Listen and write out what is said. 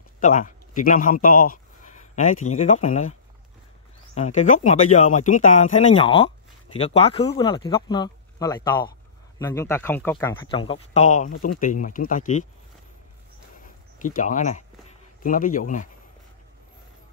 Tức là Việt Nam ham to. Đấy, thì những cái gốc này nó cái gốc mà bây giờ mà chúng ta thấy nó nhỏ thì cái quá khứ của nó là cái gốc nó lại to, nên chúng ta không có cần phải trồng gốc to nó tốn tiền, mà chúng ta chỉ chọn cái này. Chúng ta ví dụ này.